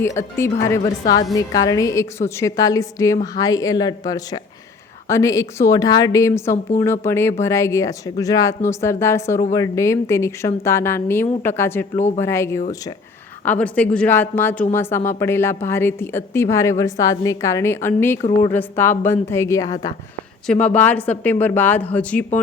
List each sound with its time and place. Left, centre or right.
0.2 s a woman's voice: centre
11.9 s speech: left
12.2 s a woman's voice: centre